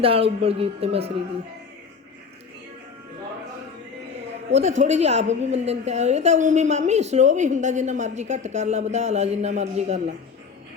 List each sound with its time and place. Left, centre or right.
0.0 s a woman's voice: right
4.8 s a woman's voice: right